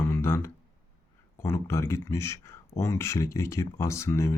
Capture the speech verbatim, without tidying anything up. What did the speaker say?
Konuklar gitmiş. on kişilik ekip Aslı'nın evine.